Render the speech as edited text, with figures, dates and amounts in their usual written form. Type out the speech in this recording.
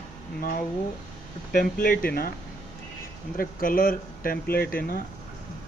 ನಾವು ಟೆಂಪ್ಲೇಟಿನ, ಅಂದರೆ ಕಲರ್ ಟೆಂಪ್ಲೇಟಿನ.